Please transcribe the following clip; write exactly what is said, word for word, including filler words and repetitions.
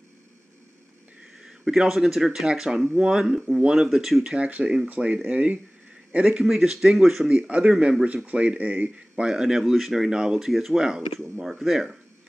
We can also consider taxon one, one of the two taxa in clade A, and it can be distinguished from the other members of clade A by an evolutionary novelty as well, which we'll mark there.